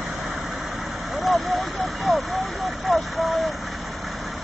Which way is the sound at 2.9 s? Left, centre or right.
Centre.